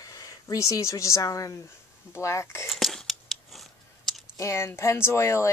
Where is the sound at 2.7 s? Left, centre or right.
Centre.